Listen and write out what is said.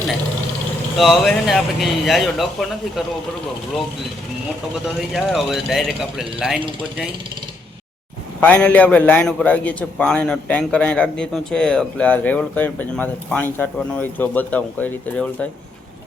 ને તો હવે છે ને આપણે કંઈ જાજો ડખો નથી કરવો, બરોબર? વ્લોગ મોટો બધો થઈ જાય. હવે ડાયરેક્ટ આપણે લાઈન ઉપર જઈ. ફાઇનલી આપણે લાઈન ઉપર આવી ગયા છે. પાણીનો ટેન્કર અહીં રાખી દીધું છે, એટલે આ રેવલ કરીને પછી માથે પાણી છાંટવાનું હોય. જો બતાવું કઈ રીતે રેવલ થાય.